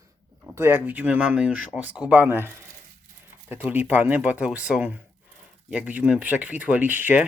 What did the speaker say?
Tu jak widzimy mamy już oskubane te tulipany, bo to już są, jak widzimy, przekwitłe liście.